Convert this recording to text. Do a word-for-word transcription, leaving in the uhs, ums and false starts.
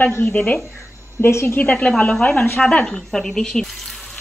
ঘি দেবে, দেশি ঘি থাকলে ভালো হয়, মানে সাদা ঘি, সরি দেশি।